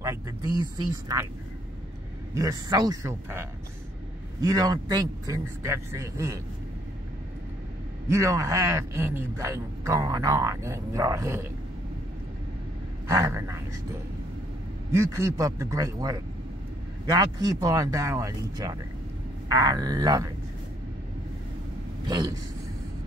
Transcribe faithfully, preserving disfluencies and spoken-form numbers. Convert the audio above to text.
Like the D C Sniper. You're sociopaths. You don't think ten steps ahead. You don't have anything going on in your head. Have a nice day. You keep up the great work. Y'all keep on battling each other. I love it. Peace.